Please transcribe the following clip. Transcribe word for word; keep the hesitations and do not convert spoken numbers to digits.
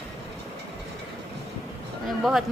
અને બહુત.